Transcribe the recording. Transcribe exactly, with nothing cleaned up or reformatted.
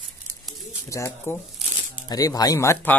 Rap को। अरे भाई मत फाड़।